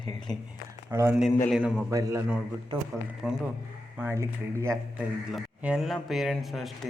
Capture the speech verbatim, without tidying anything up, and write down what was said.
ಹೇಳಿ ಅವಳು ಒಂದಿನದಲ್ಲಿ ಏನೋ ಮೊಬೈಲೆಲ್ಲ ನೋಡಿಬಿಟ್ಟು ಕಲ್ತ್ಕೊಂಡು ಮಾಡ್ಲಿಕ್ಕೆ ರೆಡಿ ಆಗ್ತಾ ಇದ್ಲು. ಎಲ್ಲ ಪೇರೆಂಟ್ಸು ಅಷ್ಟೇ.